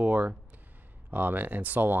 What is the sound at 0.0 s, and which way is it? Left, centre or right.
Speech, right.